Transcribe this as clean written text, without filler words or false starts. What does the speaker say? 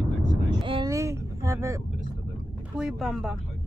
Eli have a pui bum bum.